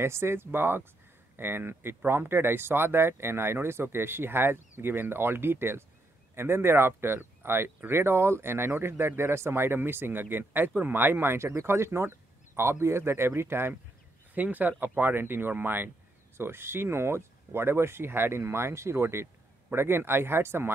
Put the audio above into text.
Message box and it prompted. I saw that and I noticed, okay, she has given all details. And then thereafter I read all and I noticed that there are some item missing again as per my mindset, because it's not obvious that every time things are apparent in your mind. So she knows whatever she had in mind, she wrote it. But again, I had some